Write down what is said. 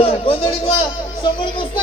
गोंधळी बुवा, समोर.